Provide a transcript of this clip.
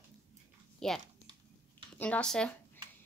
Yeah. And also,